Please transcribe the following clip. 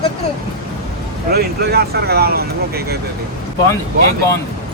Bro ఇంట్లో చేస్తారు కదా, అలా ఉంది బ్రో కేక్ అయితే. బాగుంది కేక్, బాగుంది.